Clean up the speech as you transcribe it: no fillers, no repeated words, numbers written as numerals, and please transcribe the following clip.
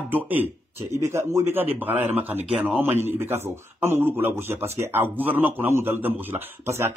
Dɔn e cɛ IBK, n ko IBK de bagara yɛrɛ ma ka nin kɛ yan nɔ. Anw ma ɲini IBK fɛ o, an ma wuli k'o lagosi parce que a gouvernement kɔnɔ, an kun dalen tɛ mɔgɔ si la parce que a.